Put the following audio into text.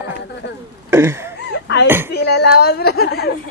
Ay, sí, la otra.